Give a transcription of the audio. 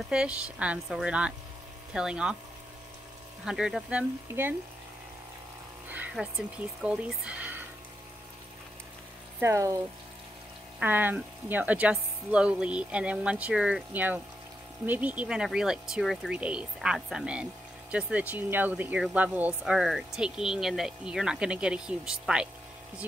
Fish, so we're not killing off 100 of them again. Rest in peace, Goldies. So, you know, adjust slowly, and then once you're, you know, maybe even every like 2 or 3 days, add some in, just so that you know that your levels are taking and that you're not going to get a huge spike. Because you